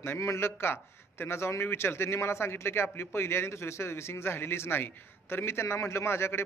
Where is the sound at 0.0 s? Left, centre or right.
Left.